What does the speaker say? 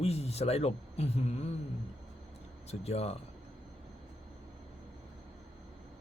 สไลด์หลบ สุดยอด